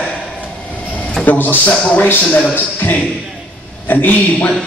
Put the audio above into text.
There was a separation that came. And Eve went.